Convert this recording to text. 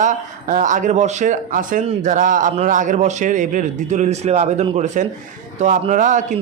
আগের বর্ষের আছেন, যারা আপনারা আগের বর্ষের এপ্রিল দ্বিতীয় রিলিজ স্লিপে আবেদন করেছেন, তো আপনারা কিন্তু।